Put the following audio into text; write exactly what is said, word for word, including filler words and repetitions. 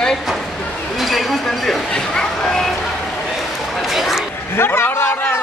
Non sei gustan, tío. Hor da, hor da, hor da.